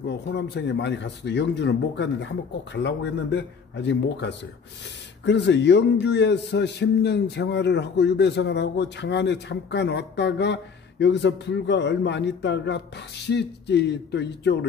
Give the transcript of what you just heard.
호남성에 많이 갔어도 영주는 못 갔는데 한번 꼭 가려고 했는데 아직 못 갔어요. 그래서 영주에서 10년 생활을 하고 유배 생활하고 장안에 잠깐 왔다가 여기서 불과 얼마 안 있다가 다시 또 이쪽으로.